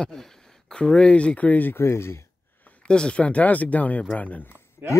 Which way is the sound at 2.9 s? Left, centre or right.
Centre.